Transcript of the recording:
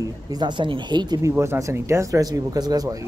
He's not sending hate to people. He's not sending death threats to people, because guess what?